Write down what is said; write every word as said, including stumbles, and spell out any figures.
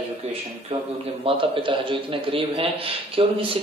Education, क्योंकि उनके माता पिता हैं जो इतने गरीब हैं कि उनकी।